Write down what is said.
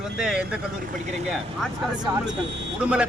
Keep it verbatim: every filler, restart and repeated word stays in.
வந்து எந்த கல்லூரி படிக்கிறீங்க? உடுமலை.